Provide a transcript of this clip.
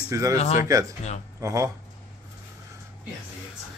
10-15 szeket? Ja. Aha. Mi ez?